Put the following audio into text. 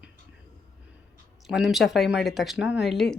ಒಂದು ನಿಮಿಷ ಫ್ರೈ ಮಾಡಿದ ತಕ್ಷಣ ನಾನಿಲ್ಲಿ.